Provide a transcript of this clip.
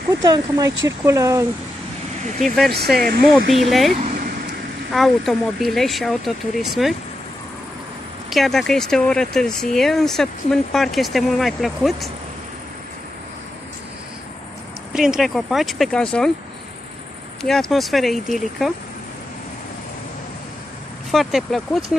Încă mai circulă diverse mobile, automobile și autoturisme, chiar dacă este o oră târzie, însă în parc este mult mai plăcut. Printre copaci, pe gazon, e o atmosferă idilică, foarte plăcut. Nu